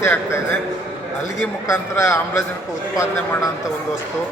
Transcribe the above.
ಆಗ್ತಾ ಇದೆ. ಅಲ್ಗಿ ಮುಖಾಂತರ ಆಮ್ಲಜನಕ ಉತ್ಪಾದನೆ ಮಾಡೋಂಥ ಒಂದು ವಸ್ತು.